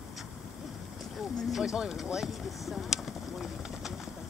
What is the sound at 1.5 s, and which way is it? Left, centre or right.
Speech, centre.